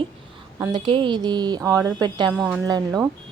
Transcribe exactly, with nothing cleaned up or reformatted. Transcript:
అందుకే ఇది ఆర్డర్ పెట్టాము ఆన్లైన్లో.